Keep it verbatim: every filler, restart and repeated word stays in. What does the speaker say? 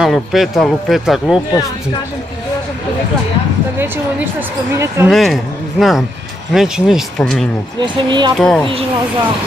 Lupeta, lupeta gluposti. Ne, kažem ti, bila sam ti rekla da nećemo ništa spominjati. Ne, znam, neću ništa spominjati. Jer sam i ja To- prekrižila za.